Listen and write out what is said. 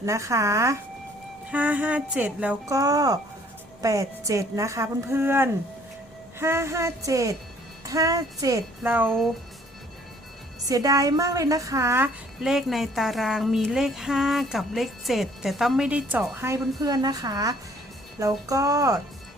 นะคะ557 แล้วก็ 87 นะคะเพื่อนๆ 557 57 เรา เสียดายมากเลยนะคะ เลขในตารางมีเลข 5 กับเลข 7 แต่ต้องไม่ได้เจาะให้เพื่อนๆนะคะ แล้วก็